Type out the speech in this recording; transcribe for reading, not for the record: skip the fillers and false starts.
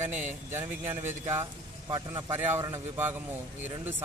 కానీ జన విజ్ఞాన వేదిక, పట్టణ పర్యావరణ విభాగము ఈ రెండు.